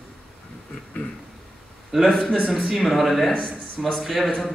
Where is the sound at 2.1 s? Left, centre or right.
Centre.